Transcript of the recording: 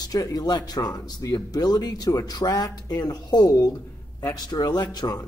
Extra electrons, the ability to attract and hold extra electrons.